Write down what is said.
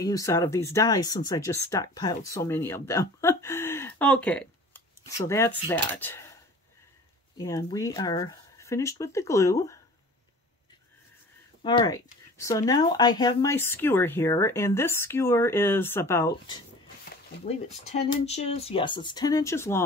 Use out of these dies since I just stockpiled so many of them. Okay, so that's that. And we are finished with the glue. All right, so now I have my skewer here, and this skewer is about, I believe it's 10 inches. Yes, it's 10 inches long.